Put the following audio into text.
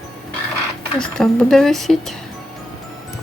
Ось так буде висіти.